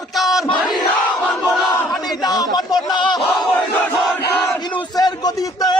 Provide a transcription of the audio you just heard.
সরকার মানি না, মানবো না, মানি না, মানবো না। অবৈধ সরকার। ইউনূসের গদিতে।